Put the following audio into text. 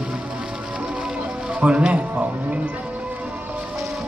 คนแรกของ